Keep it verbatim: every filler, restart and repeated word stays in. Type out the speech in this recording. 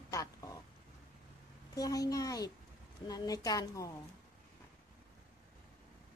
ตัดออก เพื่อให้ง่าย ในการห่อ